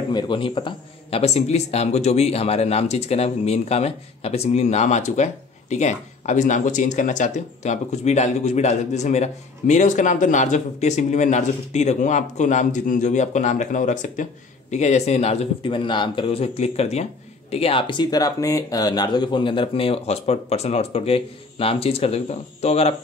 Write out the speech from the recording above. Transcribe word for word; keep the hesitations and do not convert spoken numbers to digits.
मेरे को नहीं पता। यहाँ पे सिंपली हमको जो भी हमारा नाम चेंज करना है मेन काम है। यहाँ पे सिंपली नाम आ चुका है, ठीक है। अब इस नाम को चेंज करना चाहते हो तो यहाँ पे कुछ भी डाल के कुछ भी डाल सकते हो। जैसे मेरा मेरा उसका नाम तो नार्जो फिफ्टी है, सिंपली मैं नार्जो फिफ्टी रखूँगा। आपको नाम जितना जो भी आपको नाम रखना हो रख सकते हो, ठीक है। जैसे नार्जो फिफ्टी मैंने नाम करके उसे क्लिक कर दिया, ठीक है। आप इसी तरह अपने नार्जो के फ़ोन के अंदर अपने hotspot personal hotspot के नाम चेंज कर सकते हो। तो अगर आप।